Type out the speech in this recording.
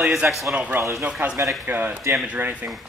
It is excellent overall. There's no cosmetic damage or anything.